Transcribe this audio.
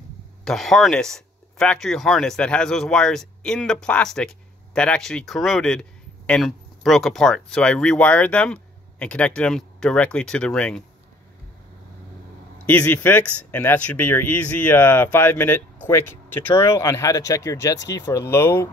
The harness, factory harness that has those wires in the plastic, that actually corroded and broke apart. So I rewired them and connected them directly to the ring. Easy fix, and that should be your easy 5-minute quick tutorial on how to check your jet ski for low